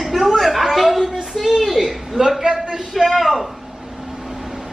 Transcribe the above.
Do it, bro. I can't even see it. Look at the shelf.